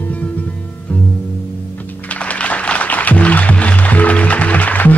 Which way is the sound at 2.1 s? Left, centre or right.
Left.